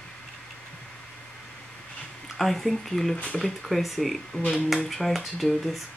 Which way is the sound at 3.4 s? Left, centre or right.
Centre.